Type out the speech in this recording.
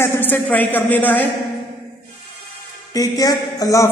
Method से try कर लेना है। टेक केयर, अल्लाह।